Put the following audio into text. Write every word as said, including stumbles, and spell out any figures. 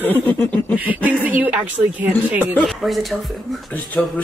Things that you actually can't change. Where's the tofu? There's tofu.